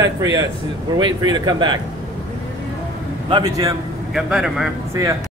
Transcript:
For you. We're waiting for you to come back. Love you, Jim. Get better, man. See ya.